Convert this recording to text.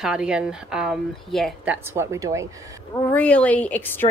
Cardigan. Yeah, that's what we're doing. Really extreme.